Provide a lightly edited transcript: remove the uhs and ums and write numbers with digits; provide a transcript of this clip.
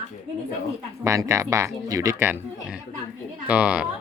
บานกะบะอยู่ด้วยกันนะ ก็